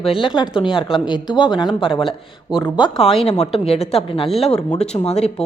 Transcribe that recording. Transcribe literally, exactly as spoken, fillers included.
வெள்ளை கலர் துணியாக இருக்கலாம், எதுவாக வேணாலும் பரவாயில்ல. ஒரு ரூபா காயினை மட்டும் எடுத்து அப்படி நல்ல ஒரு முடிச்சு மாதிரி.